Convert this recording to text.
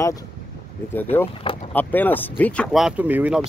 Entendeu? Apenas 24.900.